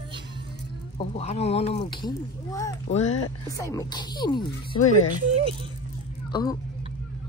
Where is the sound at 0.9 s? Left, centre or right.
Centre.